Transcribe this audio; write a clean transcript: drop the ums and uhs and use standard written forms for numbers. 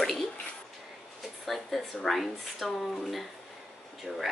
It's like this rhinestone dress.